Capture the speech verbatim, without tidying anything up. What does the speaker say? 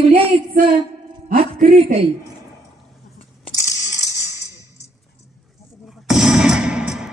Является открытой.